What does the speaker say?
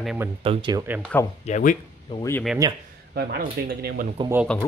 Anh em mình tự chịu, em không giải quyết, lưu ý giùm em nha. Rồi mã đầu tiên là cho anh em mình combo cần rút.